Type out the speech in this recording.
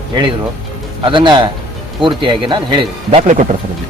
ಹೇಳಿದರು. ಅದನ್ನು ಪೂರ್ತಿಯಾಗಿ ನಾನು ಹೇಳಿದೆ. ದಾಖಲೆ ಕೊಟ್ಟರು ಸರ್.